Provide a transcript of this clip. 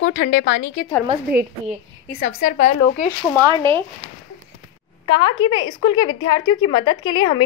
को ठंडे पानी के थर्मस भेंट किए। इस अवसर पर लोकेश कुमार ने कहा कि वे स्कूल के विद्यार्थियों की मदद के लिए हमेशा।